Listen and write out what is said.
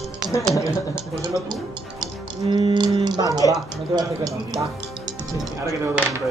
Josema, tú. Venga, va, no te voy a decir que no. Va. Ahora que tengo toda la pinta.